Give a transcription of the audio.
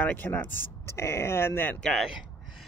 I cannot stand that guy.